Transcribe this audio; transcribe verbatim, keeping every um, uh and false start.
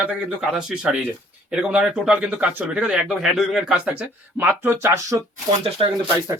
থেকে কিন্তু কাঁথা স্টিচ শাড়ি, যে এরকম ধরনের টোটাল কিন্তু কাজ চলবে, ঠিক আছে? একদম হ্যান্ড উইভিং এর কাজ থাকছে। মাত্র চারশো পঞ্চাশ টাকা কিন্তু প্রাইস থাকছে।